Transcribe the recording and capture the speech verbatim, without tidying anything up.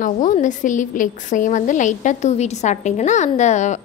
இந்த சில்லி ஃப்ளேக்ஸையும் வந்து லைட்டாக தூவிட்டு சாப்பிட்டிங்கன்னா அந்த.